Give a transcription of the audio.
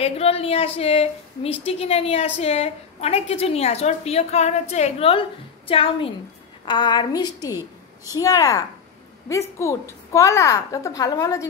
Egg roll নিয়ে আসে, মিষ্টি কিনে নিয়ে আসে, অনেক কিছু নিয়ে আসে। ওর প্রিয় খাবার হচ্ছে egg roll, chowmein আর মিষ্টি, সিঙ্গারা, বিস্কুট, কলা, যত ভালো ভালো জিনিস।